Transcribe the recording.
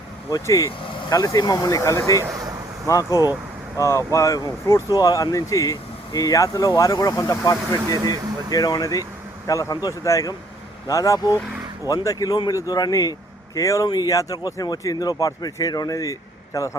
వచ్చి కలిసి మమ్మల్ని కలిసి మాకు ఫ్రూట్స్ అందించి ఈ యాత్రలో వారు కూడా కొంత పార్టిసిపేట్ చేయడం అనేది చాలా సంతోషదాయకం. దాదాపు 100 కిలోమీటర్ల దూరాన్ని కేవలం ఈ యాత్ర కోసం వచ్చి ఇందులో పార్టిసిపేట్ చేయడం అనేది చాలా.